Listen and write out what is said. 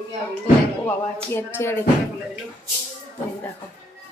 ও বাবা, চেয়ার টেয়ার রেখে দেখো।